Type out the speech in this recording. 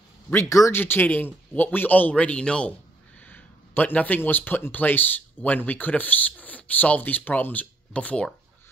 Regurgitating what we already know. But nothing was put in place when we could have solved these problems before.